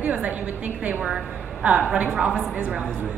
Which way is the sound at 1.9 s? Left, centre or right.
Right.